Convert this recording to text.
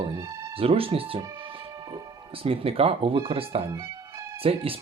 Зручністю смітника у використанні. Це і